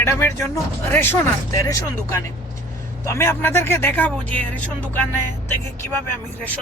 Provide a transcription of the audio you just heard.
ম্যাডামের জন্য রেশন আনতে, রেশন দোকানে। তো আমি আপনাদেরকে দেখাবো যে রেশন দোকানে থেকে কিভাবে আমি রেশন।